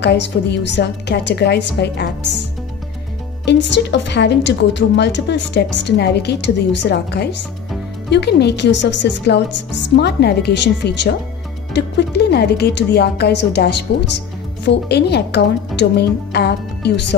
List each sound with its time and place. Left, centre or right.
0.0 s a woman's voice: left
3.4 s a woman's voice: left